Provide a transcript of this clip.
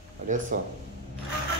Olha só.